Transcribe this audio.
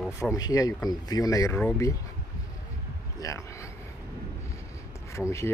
From here you can view Nairobi. Yeah. From here.